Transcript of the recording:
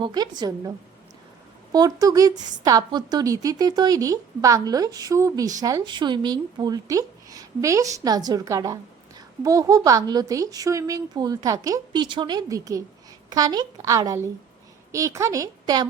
উপভোগের জন্য। পর্তুগিজ স্থাপত্য রীতিতে তৈরি বাংলোয় সুবিশাল সুইমিং পুলটি বেশ নজরকাড়া। বহু বাংলোতেই সুইমিং পুল থাকে পিছনের দিকে, খানিক আড়ালে। এখানে তেমন।